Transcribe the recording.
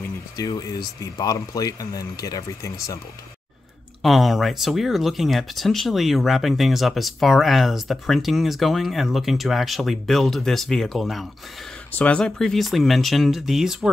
We need to do is the bottom plate and then get everything assembled. All right, so we are looking at potentially wrapping things up as far as the printing is going and looking to actually build this vehicle now. So as I previously mentioned, these were